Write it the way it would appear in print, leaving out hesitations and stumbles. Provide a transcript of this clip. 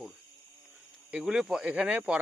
ফুল। এগুলি এখানে।